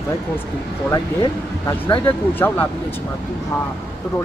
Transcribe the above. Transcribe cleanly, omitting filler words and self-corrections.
Weghorst ကိုခေါ်လိုက်တယ်။ဒါ United ကိုရောက်လာပြီးတဲ့အချိန်မှာသူဟာတော်တော်